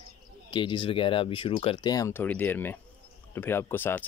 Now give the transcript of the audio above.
Kgs वगैरह अभी शुरू करते हैं हम थोड़ी देर में, तो फिर आपको साथ।